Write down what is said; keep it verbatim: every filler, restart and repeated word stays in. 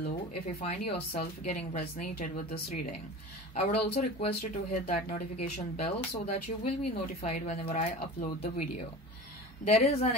Below if you find yourself getting resonated with this reading. I would also request you to hit that notification bell so that you will be notified whenever I upload the video. There is an